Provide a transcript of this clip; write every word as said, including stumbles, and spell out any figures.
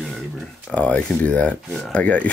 You an Uber. Oh, I can do that. Yeah. I got your.